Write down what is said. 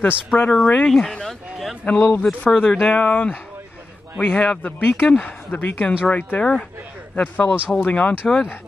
The spreader ring, and a little bit further down we have the beacon. The beacon's right there. That fellow's holding on to it.